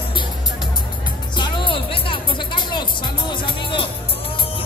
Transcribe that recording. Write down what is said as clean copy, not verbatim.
Saludos, venga, José Carlos, saludos, amigo.